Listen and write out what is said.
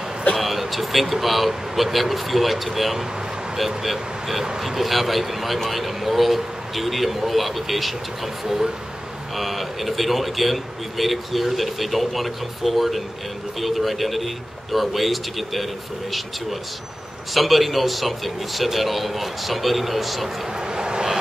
To think about what that would feel like to them, that people have, in my mind, a moral duty, a moral obligation to come forward. And if they don't, again, we've made it clear that if they don't want to come forward and reveal their identity, there are ways to get that information to us. Somebody knows something. We've said that all along. Somebody knows something.